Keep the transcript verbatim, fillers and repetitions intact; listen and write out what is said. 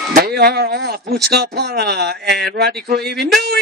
They are off. Boots Kalapana and Rodney Kuaiwi. Nui!